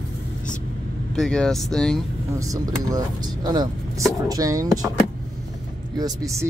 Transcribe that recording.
This big ass thing. Oh, somebody left. Oh no, this is for change. USB-C.